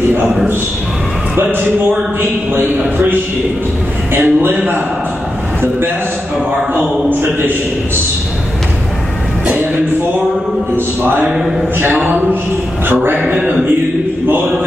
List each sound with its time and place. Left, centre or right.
1.3 s a man's voice: right
4.1 s a man's voice: right
6.7 s a man's voice: right
11.8 s a man's voice: right
12.8 s a man's voice: right